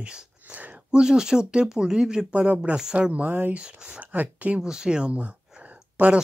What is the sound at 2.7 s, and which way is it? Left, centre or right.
Speech, centre.